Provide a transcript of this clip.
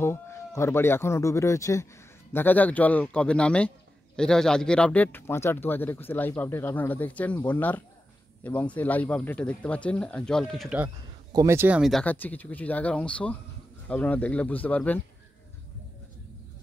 ঘরবাড়ি এখনও ডুবে রয়েছে। দেখা যাক জল কবে নামে। এটা হচ্ছে আজকের update, 5/8/2021 live update আপনারা দেখছেন বন্যার, এবং সেই লাইভ আপডেটে দেখতে পাচ্ছেন জল কিছুটা কমেছে। আমি দেখাচ্ছি কিছু কিছু জায়গার অংশ, আপনারা দেখলে বুঝতে পারবেন।